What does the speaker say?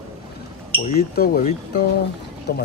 Pollito, huevito, tomate.